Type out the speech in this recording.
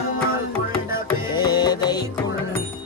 கொண்ட பேதைக்குள்.